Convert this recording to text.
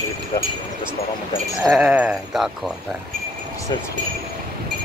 Restaurant. D'accord.